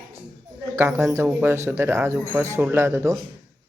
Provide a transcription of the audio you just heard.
काकांचा उपवास असतो, तर आज उपवास सोडला होता तो.